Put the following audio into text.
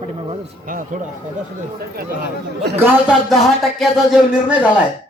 कालचा 10 टक्क्याचा जो निर्णय झालाय.